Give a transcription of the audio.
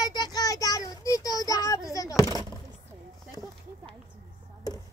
دقیقه درو نیتو ده حرف بزنم.